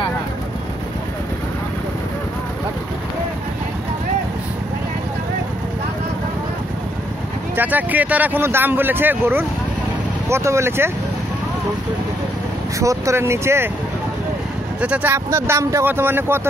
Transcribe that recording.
চাচা, ক্রেতারা কোনো দাম বলেছে গরুর? কত বলেছে? 70-এর নিচে। তো চাচা, আপনার দামটা কত, মানে কত?